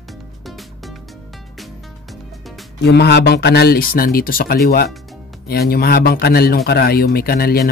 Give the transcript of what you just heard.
Yung mahabang kanal is nandito sa kaliwa. Ayan, yung mahabang kanal ng karayo, may kanal yan.